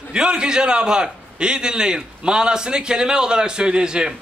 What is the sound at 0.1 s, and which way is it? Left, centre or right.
A man's voice, centre.